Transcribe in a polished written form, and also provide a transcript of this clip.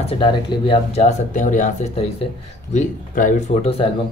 से डायरेक्टली भी आप जा सकते हैं और यहाँ से इस तरीके से भी private photos album.